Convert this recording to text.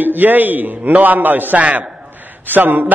យាយនាំឲ្យសាបសំ។